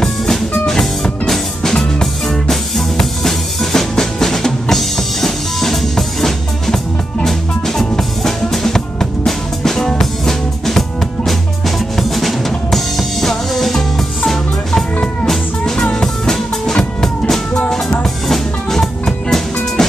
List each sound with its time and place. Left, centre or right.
0.0 s music: centre
2.5 s drum kit: centre
7.2 s music: centre
12.0 s drum kit: centre
15.2 s music: centre
18.3 s music: centre